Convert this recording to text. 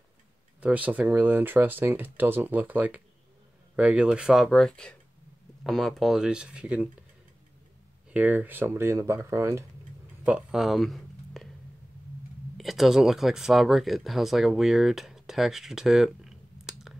There's something really interesting. It doesn't look like regular fabric. And my apologies if you can hear somebody in the background, but it doesn't look like fabric. It has like a weird texture to it.